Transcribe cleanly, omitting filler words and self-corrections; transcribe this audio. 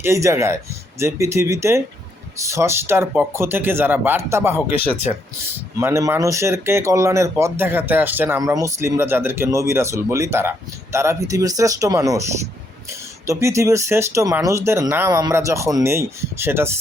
এই জায়গায় যে পৃথিবীতে স্রষ্টার পক্ষ থেকে যারা বার্তাবাহক এসেছেন, মানে মানুষেরকে কল্যাণের পথ দেখাতে আসছেন, আমরা মুসলিমরা যাদেরকে নবী রাসূল বলি, তারা তারা পৃথিবীর শ্রেষ্ঠ মানুষ। তো পৃথিবীর শ্রেষ্ঠ মানুষদের নাম আমরা যখন নেই, সেটা